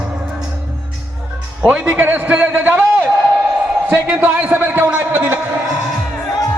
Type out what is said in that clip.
ওই দিকের স্টেজে যে যাবে সে কিন্তু আইএসএফ এর কেউ নাই।